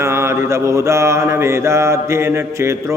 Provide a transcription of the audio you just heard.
തപോദാന വേദാധ്യയന.